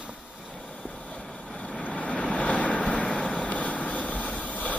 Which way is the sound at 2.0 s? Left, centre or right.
Left.